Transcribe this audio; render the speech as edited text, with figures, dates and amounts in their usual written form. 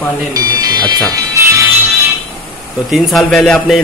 पहले लिए थे। अच्छा, तो 3 साल पहले आपने।